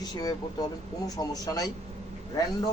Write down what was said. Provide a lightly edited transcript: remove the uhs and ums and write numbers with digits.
সেভাবে পড়তে পারবেন, কোনো সমস্যা নাই। র্যান্ডম।